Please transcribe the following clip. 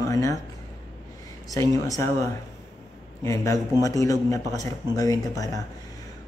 Anak, sa inyong asawa. Yan, bago po matulog, napakasarap pong gawin to para